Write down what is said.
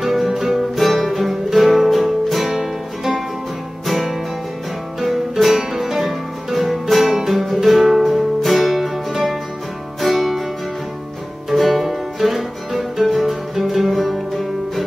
(no speech)